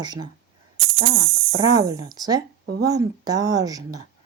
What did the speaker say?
Так, правильно, це вантажна.